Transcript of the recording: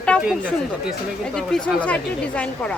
এটাও খুব সুন্দর। এই যে পিছন সাইডে ডিজাইন করা।